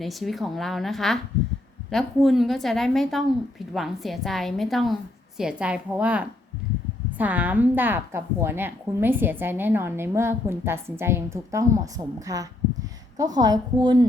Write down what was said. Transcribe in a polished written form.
ในชีวิตของเรานะคะ แล้วคุณก็จะได้ไม่ต้องผิดหวังเสียใจไม่ต้องเสียใจเพราะว่า สามดาบกับหัวเนี่ยคุณไม่เสียใจแน่นอนในเมื่อคุณตัดสินใจอย่างถูกต้องเหมาะสมค่ะ ก็ขอให้คุณ